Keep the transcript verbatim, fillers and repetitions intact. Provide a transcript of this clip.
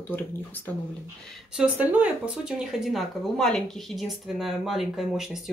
Которые в них установлены. Все остальное, по сути, у них одинаково. У маленьких единственная маленькая мощность.